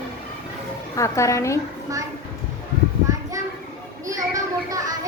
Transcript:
आकाराने. मी एवढा मोठा आहे.